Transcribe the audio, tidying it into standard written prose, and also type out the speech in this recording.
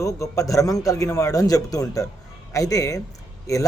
గొప్ప ధర్మం కలిగిన వాడు అని చెబుతూ ఉంటారు. అయితే ఎలా